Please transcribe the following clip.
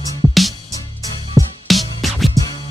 (no speech)